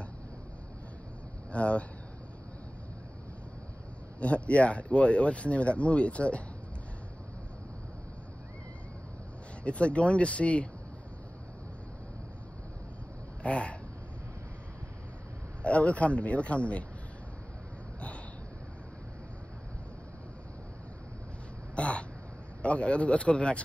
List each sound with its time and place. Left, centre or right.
1.5 s speech: left
4.2 s speech: left
9.6 s speech: left
13.4 s a sound: left
15.6 s speech: left
21.7 s a sound: left
22.6 s speech: left